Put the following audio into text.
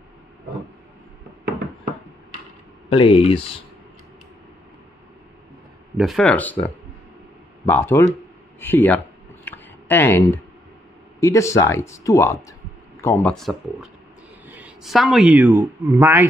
Plays the first battle here, and he decides to add combat support. Some of you might